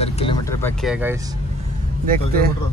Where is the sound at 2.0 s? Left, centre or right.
Right.